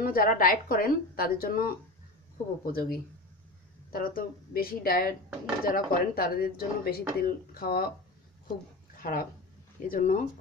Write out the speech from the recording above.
যারা ডায়েট করেন তাদের জন্য খুব উপযোগী। তারা তো বেশি ডায়েট যারা করেন তাদের জন্য বেশি তেল খাওয়া খুব খারাপ, এজন্য।